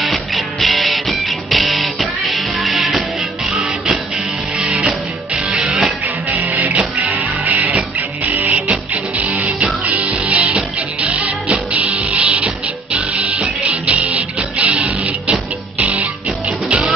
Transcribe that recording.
(no speech)